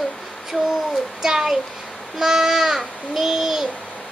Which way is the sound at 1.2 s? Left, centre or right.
Right.